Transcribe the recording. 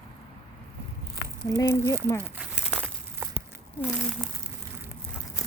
แมลงเยอะมาก